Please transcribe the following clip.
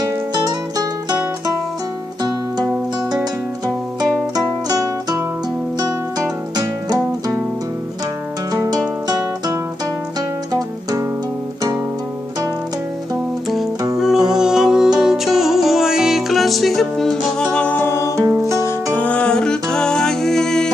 ลมช่วยกระซิบบอก หฤทัย